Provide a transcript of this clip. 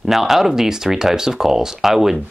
Now, out of these three types of calls, I would